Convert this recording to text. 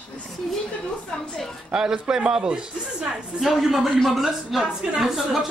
You need to do something. All right, let's play marbles. This is nice. Yo, you remember this? Yo, Ask and answer.